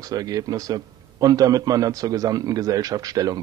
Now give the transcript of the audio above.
Ergebnisse und damit man dann zur gesamten Gesellschaft Stellung.